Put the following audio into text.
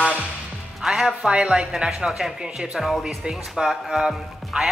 I have fight like the national championships and all these things, but I